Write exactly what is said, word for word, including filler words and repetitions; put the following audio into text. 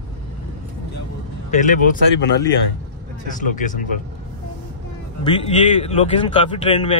पहले बहुत सारी बना लिया है। अच्छा। इस लोकेशन पर भी ये लोकेशन काफी ट्रेंड में।